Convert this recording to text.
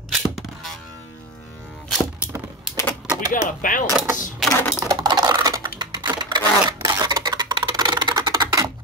We got a balance.